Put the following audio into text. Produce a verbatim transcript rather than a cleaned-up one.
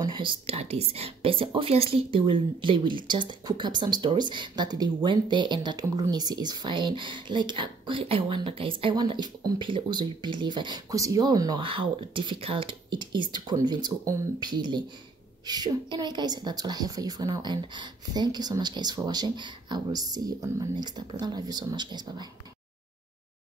On her studies. Bese obviously they will they will just cook up some stories that they went there and that Umlungisi is fine. Like, I, I wonder, guys, I wonder if Omphile uzoyibelieve, because you all know how difficult it is to convince Omphile. Sure. Anyway, guys, that's all I have for you for now, and thank you so much, guys, for watching. I will see you on my next upload. I love you so much, guys. Bye bye.